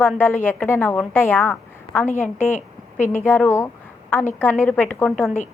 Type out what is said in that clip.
బంధాలు ఎక్కడైనా ఉంటాయా అని అంటే పిన్నిగారు అని కన్నీరు పెట్టుకుంటుంది.